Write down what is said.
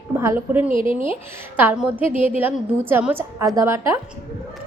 ভালো করে নেড়ে নিয়ে তার মধ্যে দিয়ে দিলাম 2 চামচ আদা বাটা।